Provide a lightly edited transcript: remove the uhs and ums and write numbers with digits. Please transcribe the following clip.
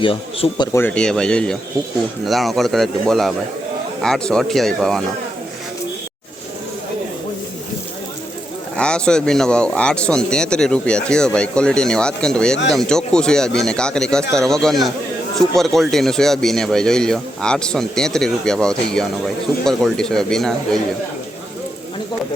ગયો. Super quality છે ભાઈ, જોઈ લો. હુકું ને દાણો કડકડ બોલાવે ભાઈ. 828 ભાવવાનો. આ સોયાબીનનો ભાવ 833 રૂપિયા થયો ભાઈ. ક્વોલિટીની વાત કરીએ તો ભાઈ, એકદમ ચોખ્ખું સોયાબીન, કાંકરી કસ્તર વગરનું સુપર ક્વોલિટીનું સોયાબીન છે ભાઈ, જોઈ લો. 833 રૂપિયા ભાવ થઈ ગયો આનો ભાઈ. Super quality soybean આ, જોઈ લો.